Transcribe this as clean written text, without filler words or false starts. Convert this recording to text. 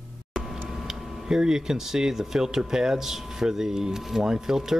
Here you can see the filter pads for the wine filter.